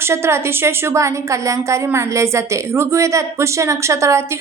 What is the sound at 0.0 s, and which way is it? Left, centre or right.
A woman's voice, right.